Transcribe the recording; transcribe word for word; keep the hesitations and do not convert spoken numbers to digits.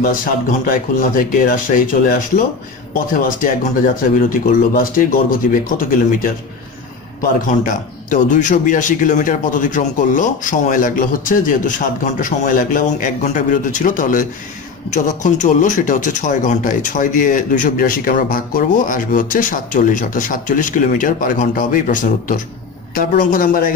বাস সাত ঘন্টায় খুলনা থেকে রাজশাহী চলে আসলো। পথে বাসটি এক ঘন্টা যাত্রা বিরতি করলো। বাসটির গড় গতিবেগ কত কিলোমিটার পার ঘন্টা? তো দুইশো বিরাশি কিলোমিটার পথ অতিক্রম করলো, সময় লাগলো হচ্ছে, যেহেতু সাত ঘন্টা সময় লাগলো এবং এক ঘন্টা বিরতি ছিল, তাহলে যতক্ষণ চললো সেটা হচ্ছে ছয় ঘন্টায়। ছয় দিয়ে দুইশো বিরাশিকে আমরা ভাগ করব, আসবে হচ্ছে সাতচল্লিশ, অর্থাৎ সাতচল্লিশ কিলোমিটার পার ঘন্টা হবে এই প্রশ্নের উত্তর। তারপর অঙ্ক নাম্বার।